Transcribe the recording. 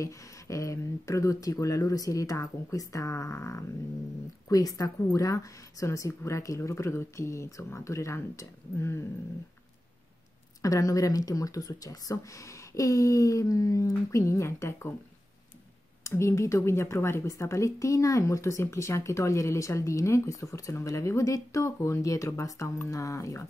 Prodotti con la loro serietà, con questa cura, sono sicura che i loro prodotti, insomma, dureranno, cioè, avranno veramente molto successo. E quindi niente, ecco, vi invito quindi a provare questa palettina. È molto semplice anche togliere le cialdine, questo forse non ve l'avevo detto, con dietro basta un, io.